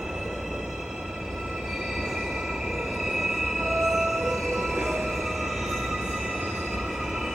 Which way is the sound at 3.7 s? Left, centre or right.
Centre.